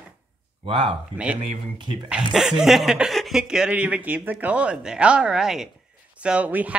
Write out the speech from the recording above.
Wow, you couldn't even keep coal. He couldn't even keep the coal in there. All right. So we